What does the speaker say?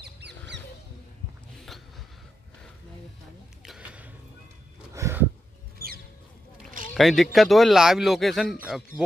कहीं दिक्कत हो लाइव लोकेशन वो।